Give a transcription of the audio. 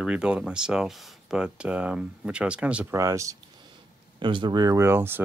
Rebuild it myself, but which I was kind of surprised. It was the rear wheel, so.